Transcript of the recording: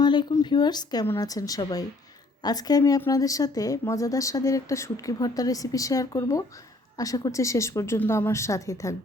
আলাইকুম ভিউয়ার্স, কেমন আছেন সবাই? আজকে আমি আপনাদের সাথে মজাদার স্বাদের একটা শুটকি ভর্তা রেসিপি শেয়ার করব। আশা করছি শেষ পর্যন্ত আমার সাথেই থাকবে।